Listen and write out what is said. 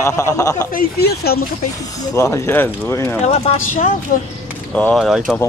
Ela nunca fez isso, ela nunca fez isso. Só Jesus, né? Ela baixava. Olha, então vamos.